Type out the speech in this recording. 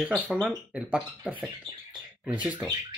Hijas forman el pack perfecto. Pero insisto,